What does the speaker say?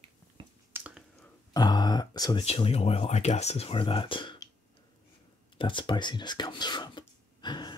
So the chili oil, I guess, is where that spiciness comes from.